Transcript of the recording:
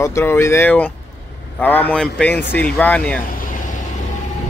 Otro video, estábamos en Pensilvania.